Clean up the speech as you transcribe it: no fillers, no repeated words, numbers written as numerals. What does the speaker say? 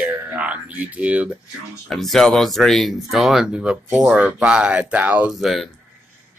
On YouTube. On cell phone screens going to 4,000 or 5,000.